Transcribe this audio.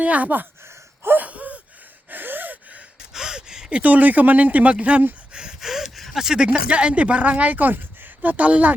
Apa. Ituloy ko manen ti magnan. Asidegnak diay ti barangay kon. Natalaga.